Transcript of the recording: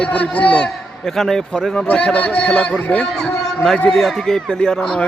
পরিপূর্ণ। এখানে ফরেনাররা খেলা খেলা করবে। নাইজেরিয়া থেকে প্লেয়ার আনা।